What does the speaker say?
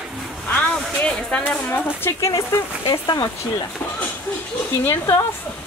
Ah, ok, están hermosas. Chequen esta mochila. 500.